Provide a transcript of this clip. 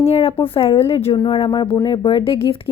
Senior আপুর ফেয়ারওয়েলের জন্য আর আমার বোনের বার্থডে গিফট।